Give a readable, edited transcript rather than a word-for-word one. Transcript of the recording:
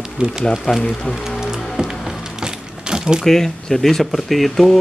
48 itu. Oke, jadi seperti itu.